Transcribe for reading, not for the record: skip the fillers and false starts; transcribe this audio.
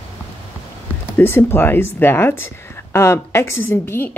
This implies that x is in B